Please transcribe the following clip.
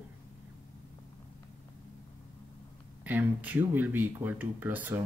MQ will be equal to plus or